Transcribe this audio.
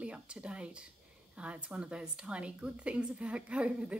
Up to date. It's one of those tiny good things about COVID that